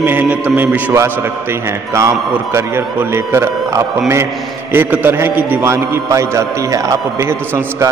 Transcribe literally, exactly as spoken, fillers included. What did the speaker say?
मेहनत में विश्वास रखते हैं। काम और करियर को लेकर आप में एक तरह की दीवानगी पाई जाती है। आप बेहद संस्कार।